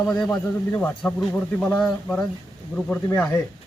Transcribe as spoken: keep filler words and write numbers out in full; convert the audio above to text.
मध्ये माझं जो म्हणजे व्हॉट्सअप ग्रुपवरती मला बऱ्याच ग्रुपवरती मी आहे.